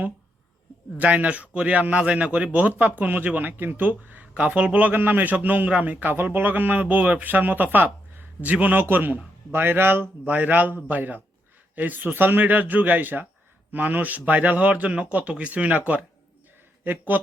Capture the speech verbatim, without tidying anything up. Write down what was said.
যাই না করি আর না যাই না করি, বহুত পাপ কর্ম জীবনে, কিন্তু কাফল ব্লগের নামে এসব নোংরামি, কাফল ব্লগের নামে বউ ব্যবসার মতো পাপ জীবনেও করবো না। Viral, viral, viral. এই সোশ্যাল মিডিয়ার যুগে আইসা মানুষ ভাইরাল হওয়ার জন্য কত কিছুই না করে। এই কত।